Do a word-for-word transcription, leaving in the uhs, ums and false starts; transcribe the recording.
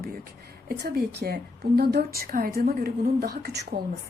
Büyük. E tabii ki bunda dört çıkardığıma göre bunun daha küçük olması.